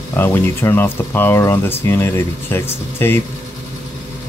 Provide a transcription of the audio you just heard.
When you turn off the power on this unit, it ejects the tape.